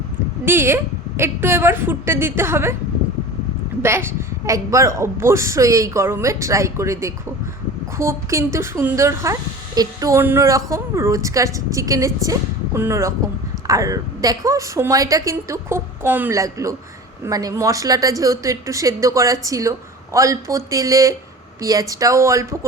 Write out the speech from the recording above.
দিয়ে একটু এবার ফুটতে দিতে হবে। ব্যাস, একবার অবশ্যই এই গরমে ট্রাই করে দেখো, খুব কিন্তু সুন্দর হয়, একটু অন্যরকম, রোজকার চিকেনের চেয়ে অন্যরকম। আর দেখো সময়টা কিন্তু খুব কম লাগলো, মানে মশলাটা যেহেতু একটু সেদ্ধ করা ছিল, অল্প তেলে পেঁয়াজটাও অল্প।